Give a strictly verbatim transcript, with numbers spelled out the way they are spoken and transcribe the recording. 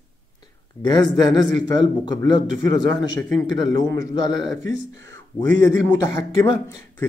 الجهاز ده نازل في قلبه كابلات ضفيرة زي ما إحنا شايفين كده اللي هو مشدود على القفيز، وهي دي المتحكمه في.